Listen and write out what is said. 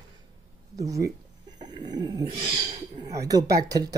I go back to the